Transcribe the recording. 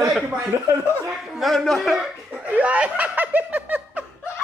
No.